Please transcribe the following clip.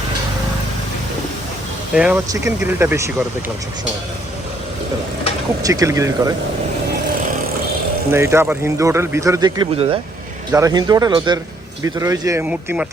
এখানে আবার চিকেন গ্রিলটা বেশি করে দেখলাম সবসময়, খুব চিকেন গ্রিল করে। না, এটা আবার হিন্দু হোটেল, ভিতরে দেখলে বোঝা যায় যারা হিন্দু হোটেল ওদের ভিতরে ওই যে মূর্তি।